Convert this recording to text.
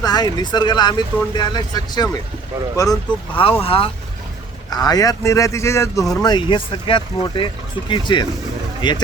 आहे, निसर्गाला आम्ही तोंड द्यायला सक्षम आहे, परंतु भाव हा आयात निर्यातीचे जे धोरण हे सगळ्यात मोठे चुकीचे आहेत. याच्या.